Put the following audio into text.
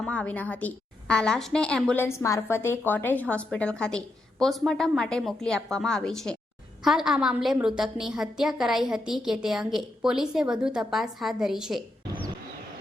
આવી ન હતી. આ લાશને એમ્બ્યુલન્સ મારફતે કોટેજ હોસ્પિટલ ખાતે પોસ્ટમોર્ટમ માટે મોકલી આપવામાં આવી છે. હાલ આ મામલે મૃતકની હત્યા કરાઈ હતી કે તે અંગે પોલીસે વધુ તપાસ હાથ ધરી છે.